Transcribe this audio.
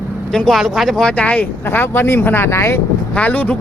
จนกว่าลูกค้าจะพอใจนะครับ ว่านิ่มขนาดไหนพารูดทุก